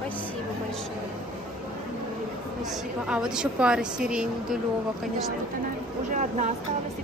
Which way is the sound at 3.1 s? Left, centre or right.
Centre.